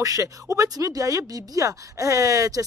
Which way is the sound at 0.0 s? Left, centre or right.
Right.